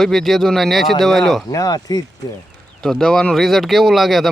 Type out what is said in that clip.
બી તેદુના ન્યાથી દવા લો? ના, ઠીક છે. તો દવાનું રિઝલ્ટ કેવું લાગે?